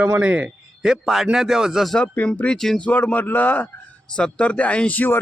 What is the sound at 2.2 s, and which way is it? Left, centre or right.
Speech, left.